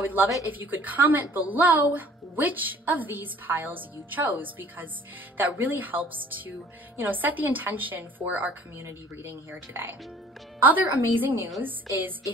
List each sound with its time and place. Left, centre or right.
0.0 s a woman's voice: right
10.6 s a woman's voice: right